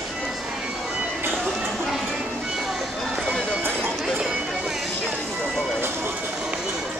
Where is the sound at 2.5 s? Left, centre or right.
Centre.